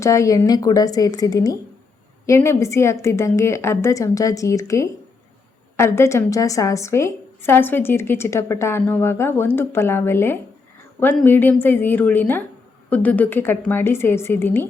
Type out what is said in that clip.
ಎಣ್ಣೆ ಕೂಡ ಸೇರಿಸಿದ್ದೀನಿ. ಎಣ್ಣೆ ಬಿಸಿ ಆಗ್ತಿದ್ದಂಗೆ ಅರ್ಧ ಚಮಚ ಜೀರಿಗೆ, ಅರ್ಧ ಚಮಚ ಸಾಸಿವೆ. ಸಾಸಿವೆ ಜೀರಿಗೆ ಚಿಟಪಟ ಅನ್ನೋವಾಗ ಒಂದು ಪಲಾವ್ ಎಲೆ, ಒಂದು ಮೀಡಿಯಮ್ ಸೈಜ್ ಈರುಳ್ಳಿನ ಉದ್ದುದ್ದಕ್ಕೆ ಕಟ್ ಮಾಡಿ ಸೇರಿಸಿದ್ದೀನಿ.